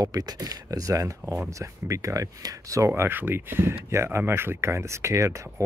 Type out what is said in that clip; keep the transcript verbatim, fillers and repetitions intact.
it than on the big guy. So actually, yeah, I'm actually kind of scared.